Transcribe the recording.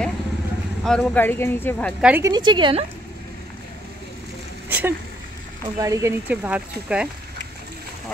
और वो गाड़ी के नीचे भाग, गाड़ी के नीचे गया ना, वो गाड़ी के नीचे भाग चुका है।